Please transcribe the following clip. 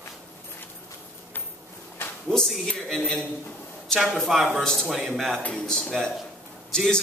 We'll see here in chapter 5, verse 20 in Matthew, that Jesus